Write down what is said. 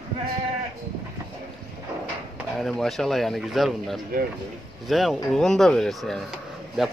Yani maşallah yani güzel bunlar. Güzel. Güzel, uygun da verirsin yani.